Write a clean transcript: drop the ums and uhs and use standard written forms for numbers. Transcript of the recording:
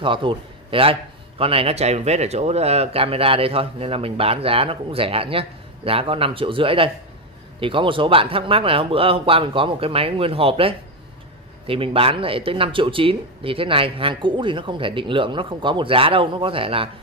Thò thụt. Thì đây, con này nó chảy một vết ở chỗ camera đây thôi, nên là mình bán giá nó cũng rẻ nhé, giá có 5,5 triệu đây. Thì có một số bạn thắc mắc là hôm qua mình có một cái máy nguyên hộp đấy, thì mình bán lại tới 5,9 triệu. Thì thế này, hàng cũ thì nó không thể định lượng, nó không có một giá đâu, nó có thể là.